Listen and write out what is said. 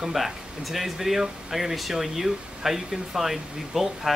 Welcome back. In today's video, I'm going to be showing you how you can find the bolt pattern.